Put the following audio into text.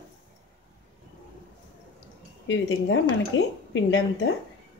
ఈ విధంగా మనకి పిండి అంతా